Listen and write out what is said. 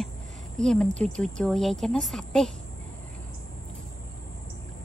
Bây giờ mình chùi chùi chùi vậy cho nó sạch đi.